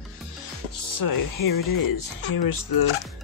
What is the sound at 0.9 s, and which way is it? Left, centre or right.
Speech, left.